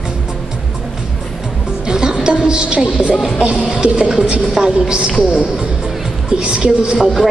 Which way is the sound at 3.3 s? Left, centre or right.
Right.